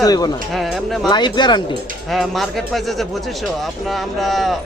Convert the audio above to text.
হইব না। হ্যাঁ, এমনি লাইফ গ্যারান্টি। হ্যাঁ, মার্কেট প্রাইস আছে 2500, আপনার আমরা।